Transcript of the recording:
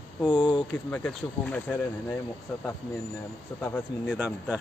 وكيف ما كتشوفوا مثلا هنايا مقتطفات من النظام الداخلي.